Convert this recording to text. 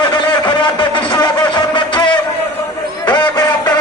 দলের খেলোয়াড়দের দৃষ্টি আকর্ষণ করছে, দয়া করে আপনারা।